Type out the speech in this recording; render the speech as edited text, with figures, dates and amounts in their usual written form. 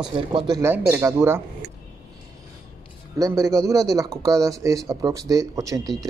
Vamos a ver cuánto es la envergadura. La envergadura de las cocadas es aprox de 83.